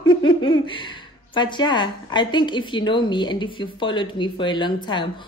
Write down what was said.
But yeah, I think if you know me and if you followed me for a long time,